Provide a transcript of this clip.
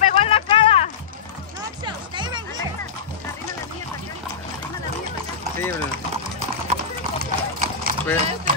Pegó en la cara. No, stay right here. Sí, bro. Pues.